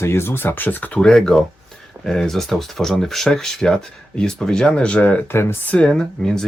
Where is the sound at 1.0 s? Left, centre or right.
Centre.